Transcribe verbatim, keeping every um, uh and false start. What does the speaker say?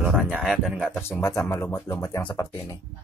Salurannya air dan nggak tersumbat sama lumut-lumut yang seperti ini.